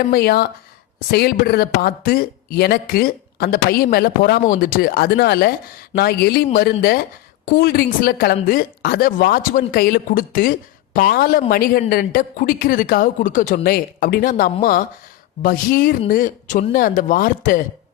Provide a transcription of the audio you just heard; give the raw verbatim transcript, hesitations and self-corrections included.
திறமையாக செயல்படுறத பார்த்து எனக்கு அந்த பையன் மேலே பொறாமை வந்துட்டு, அதனால நான் எலி மருந்தை கூல்ட்ரிங்க்ஸில் கலந்து அதை வாட்ச்மேன் கையில் கொடுத்து பாலை மணிகண்டன்ட்ட குடிக்கிறதுக்காக கொடுக்க சொன்னேன் அப்படின்னு அந்த அம்மா பகீர்னு சொன்ன அந்த வார்த்தை.